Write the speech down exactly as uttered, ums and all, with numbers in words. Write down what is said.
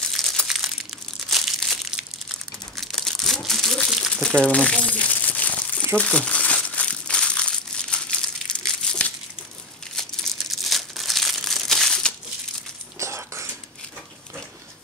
Такая у нас щетка. Так.